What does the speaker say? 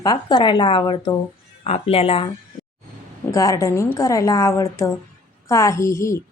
स्वयंपाक करायला आवडतो, आपल्याला गार्डनिंग करायला आवडतं, काहीही.